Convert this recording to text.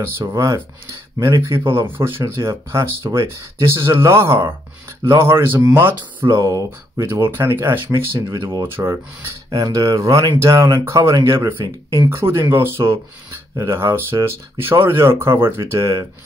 Survive. Many people unfortunately have passed away. This is a lahar. Lahar is a mud flow with volcanic ash mixing with water and running down and covering everything, including also the houses, which already are covered with the